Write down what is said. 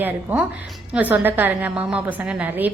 இருக்கும். சொந்தக்காரங்க, மாமா பசங்க நிறைய.